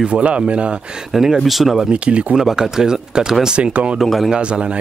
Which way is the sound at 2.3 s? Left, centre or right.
Centre.